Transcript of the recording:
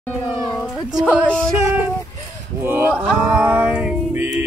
有多深，我爱你。